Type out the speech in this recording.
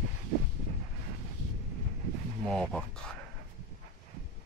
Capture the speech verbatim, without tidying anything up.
Maapakka.